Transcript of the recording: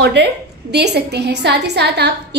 Order दे सकते हैं। साथ ही साथ आप।